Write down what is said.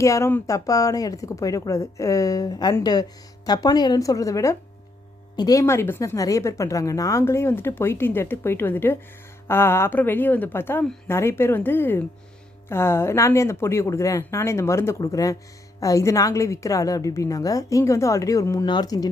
யாரும் தப்பான இடத்துக்கு போயிடக்கூடாது. அண்டு தப்பான இடம்னு சொல்கிறத விட இதே மாதிரி பிஸ்னஸ் நிறைய பேர் பண்ணுறாங்க. நாங்களே வந்துட்டு போயிட்டு இந்த இடத்துக்கு போயிட்டு வந்துட்டு அப்புறம் வெளியே வந்து பார்த்தா நிறைய பேர் வந்து நானே அந்த பொடியை கொடுக்குறேன், நானே இந்த மருந்தை கொடுக்குறேன், இது நாங்களே விற்கிற ஆள் அப்படி இப்படின்னாங்க. இங்கே வந்து ஆல்ரெடி ஒரு 3 நார்த் இந்தியன்.